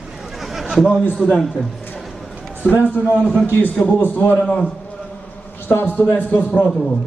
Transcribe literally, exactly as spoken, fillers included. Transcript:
Шановні студенти, студентством Івано-Франківська було створено штаб студентського спротиву.